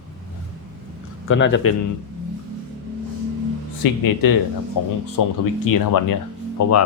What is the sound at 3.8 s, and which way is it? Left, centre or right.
Speech, left.